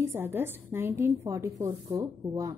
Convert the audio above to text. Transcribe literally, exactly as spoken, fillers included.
अगस्त उन्नीस सौ चौवालीस को हुआ।